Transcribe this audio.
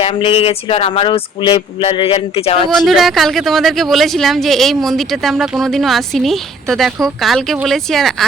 Jam লেগে গেছিলো, আর আমারও স্কুলে রেজাল্ট নিতে যাওয়া। বন্ধুরা, কালকে তোমাদেরকে বলেছিলাম যে এই মন্দিরটাতে আমরা কোনোদিনও আসিনি। তো দেখো কালকে বলেছি আর